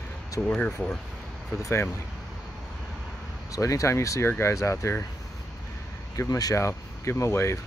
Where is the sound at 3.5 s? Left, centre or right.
Left.